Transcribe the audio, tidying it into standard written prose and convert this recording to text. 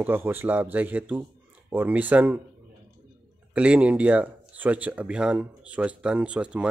का हौसला अफजाई हेतु और mission clean India Swachh Abhiyan, स्वच्छ तन स्वस्थ मन।